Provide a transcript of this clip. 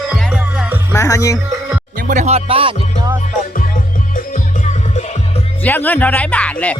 มาเฮายิง ยังบ่ได้ฮอดบ้านอยู่พี่น้อง สบายดี เสียเงินเท่าใดบาทเลย